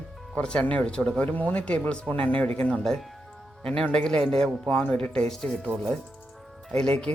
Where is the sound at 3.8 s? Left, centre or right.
Left.